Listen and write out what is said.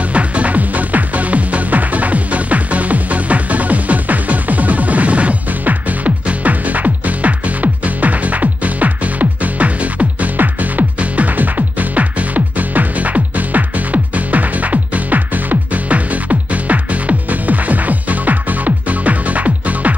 (no speech)